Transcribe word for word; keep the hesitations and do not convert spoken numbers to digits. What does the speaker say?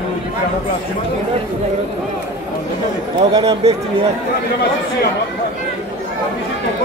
Έχω κάνει έναν παίχτη μια.